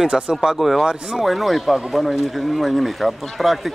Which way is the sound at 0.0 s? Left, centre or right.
Centre.